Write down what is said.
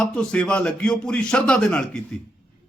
توں سیوا لگی، اوہ پوری شردھا دے نال کیتی۔